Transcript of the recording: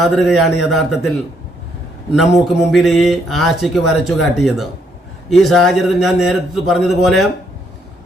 മാതൃകയാണ് യഥാർത്ഥത്തിൽ നമുക്ക് മുമ്പിൽ ഈ ആശിക്ക് വരച്ചു കാട്ടിയത്. ഈ സാഹചര്യത്തിൽ ഞാൻ നേരത്തെ പറഞ്ഞതുപോലെ